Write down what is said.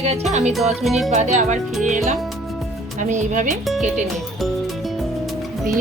গেছে, আমি 10 মিনিট বাদে আবার ফিরে এলাম। আমি এইভাবে কেটে নেব। দিয়ে।